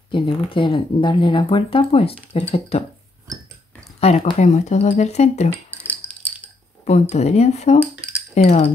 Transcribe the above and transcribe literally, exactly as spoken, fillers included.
Quien le guste darle la vuelta, pues perfecto. Ahora cogemos estos dos del centro, punto de lienzo, he dado.